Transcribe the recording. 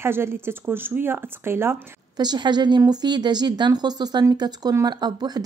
حاجة اللي تتكون شوية ثقيلة، فشي حاجة اللي مفيدة جدا، خصوصا ملي كتكون المرأة بوحدها.